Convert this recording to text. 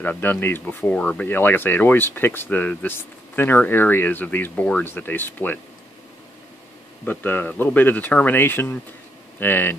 I've done these before. But yeah, like I say, it always picks the thinner areas of these boards that they split. But the little bit of determination and